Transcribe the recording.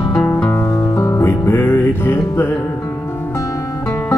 We buried him there.